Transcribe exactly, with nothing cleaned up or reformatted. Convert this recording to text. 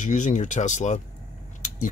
Using your Tesla, you